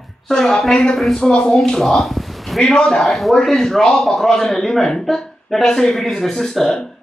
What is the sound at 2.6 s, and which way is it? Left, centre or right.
Speech, centre.